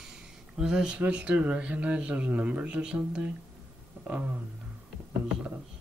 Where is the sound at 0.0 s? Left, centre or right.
Centre.